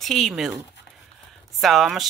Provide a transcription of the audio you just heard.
Temu. So I'm going to